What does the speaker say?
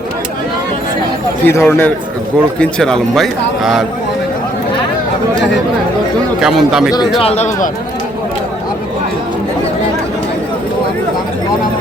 কি ধরনের গরু কিনছেন আলম ভাই, আর কেমন দামে কিনছেন? আলাদা ব্যাপার।